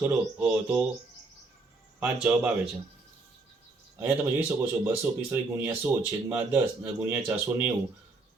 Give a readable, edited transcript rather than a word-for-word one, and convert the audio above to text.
કરો તો 5 જવાબ આવે છે. અહીંયા તમે જોઈ શકો છો, 245 ગુણ્યા 100 છેદમાં 10 ગુણ્યા 490.